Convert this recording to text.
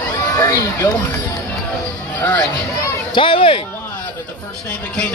There you go. All right. Tylee. Why, but the first name that came